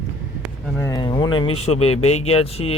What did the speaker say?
અને હું ને મીશુ બે બે ગયા છીએ.